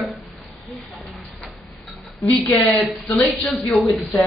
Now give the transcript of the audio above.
We get donations, we already said.